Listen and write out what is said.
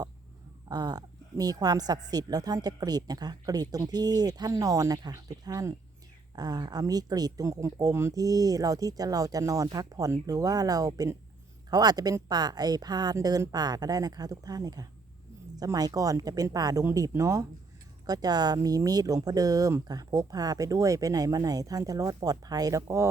มีความศักดิ์สิทธิ์แล้วท่านจะกรีดนะคะ กรีดตรงที่ท่านนอนนะคะ ทุกท่าน เอามีดกรีดตรงกลมๆที่เราจะนอนพักผ่อนหรือว่าเราเป็น เขาอาจจะเป็นป่าไอพานเดินป่าก็ได้นะคะ ทุกท่านเลยค่ะ สมัยก่อนจะเป็นป่าดงดิบเนาะ ก็จะมีมีดหลวงพ่อเดิมค่ะพกพาไปด้วยไปไหนมาไหนท่านจะรอดปลอดภัยแล้วก็